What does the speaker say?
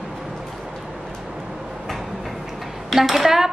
Nah, kita